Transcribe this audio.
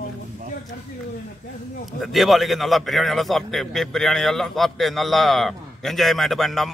இந்த தீபாவளிக்கு நல்லா பிரியாணி எல்லாம் சாப்பிட்டு, பீஃப் பிரியாணி எல்லாம் சாப்பிட்டு நல்லா என்ஜாய்மெண்ட் பண்ணோம்.